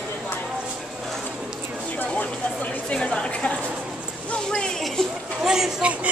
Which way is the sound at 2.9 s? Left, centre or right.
Centre.